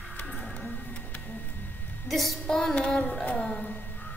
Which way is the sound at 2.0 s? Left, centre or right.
Centre.